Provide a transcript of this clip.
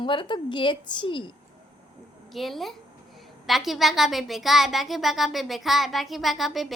নম্বরে তো গেছি। গেলে পাখি পাকা পেঁপে খায়, পাখি পাকা পেঁপে খায়, পাখি পাকা পেঁপে।